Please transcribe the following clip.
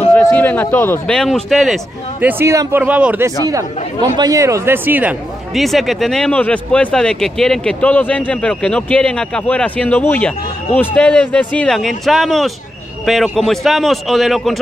Reciben a todos. Vean ustedes, decidan por favor, decidan, compañeros, decidan. Dice que tenemos respuesta de que quieren que todos entren, pero que no quieren acá afuera haciendo bulla. Ustedes decidan, entramos, pero como estamos o de lo contrario.